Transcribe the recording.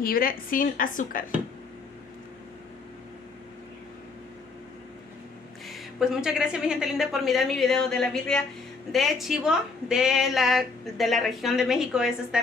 Jengibre sin azúcar. Pues muchas gracias, mi gente linda, por mirar mi video de la birria de chivo de la región de México. Es esta.